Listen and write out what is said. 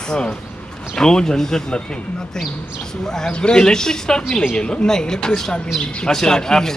हाँ, नो झंझट, nothing. Nothing. So average. Electric start भी नहीं है ना? नहीं, इलेक्ट्रिक स्टार्ट भी नहीं। अच्छा।